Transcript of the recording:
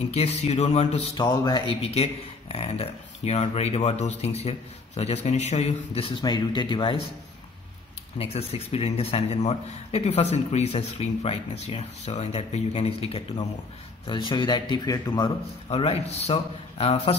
In case you don't want to install via APK and you're not worried about those things here, so I'm just going to show you. This is my rooted device, Nexus 6P running the CyanogenMod. Let me first increase the screen brightness here, so in that way you can easily get to know more. So I'll show you that tip here tomorrow. Alright, so first